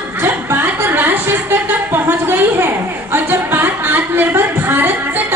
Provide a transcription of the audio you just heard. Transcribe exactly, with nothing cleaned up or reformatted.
जब बात राष्ट्र स्तर तक पहुंच गई है और जब बात आत्मनिर्भर भारत से।